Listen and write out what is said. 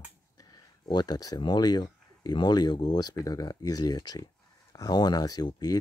Otac se molio i molio Gospi da ga izliječi, a on nas je upitao.